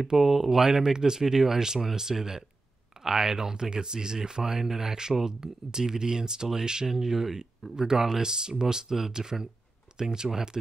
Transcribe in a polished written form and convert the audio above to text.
Why did I make this video? I just want to say that I don't think it's easy to find an actual DVD installation. Regardless, most of the different things you'll have to